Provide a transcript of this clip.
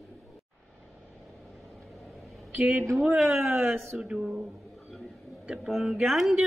Okey, 2 sudu tepung gandum.